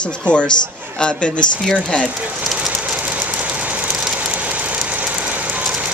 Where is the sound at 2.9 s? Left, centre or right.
Right.